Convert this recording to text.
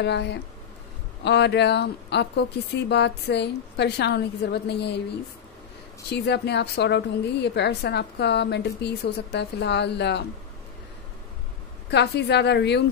रहा है और आपको किसी बात से परेशान होने की ज़रूरत नहीं है एरीज, चीज़ें अपने आप सॉर्ट आउट होंगी। ये पर्सन आपका मेंटल पीस हो सकता है फ़िलहाल काफ़ी ज़्यादा रुइन।